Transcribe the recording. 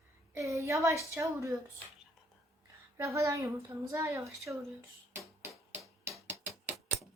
Yavaşça vuruyoruz. Rafadan yumurtamıza yavaşça vuruyoruz.